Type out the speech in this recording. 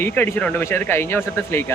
Sleek അടിച്ചിട്ടുണ്ട്, പക്ഷേ അത് കഴിഞ്ഞ വർഷത്തെ സ്ലീക്ക്.